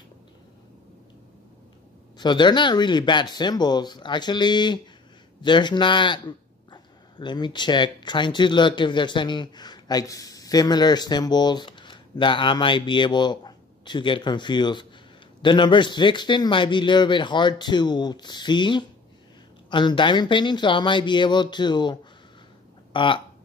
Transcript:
So they're not really bad symbols. Actually, there's not, let me check, trying to look if there's any like similar symbols that I might be able to get confused. The number 16 might be a little bit hard to see on the diamond painting, so I might be able to